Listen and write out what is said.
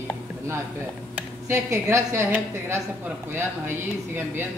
Pues nada que ver. Así es que gracias, gente, gracias por apoyarnos allí, sigan viendo.